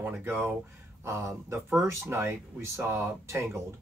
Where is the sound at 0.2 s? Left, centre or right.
Right.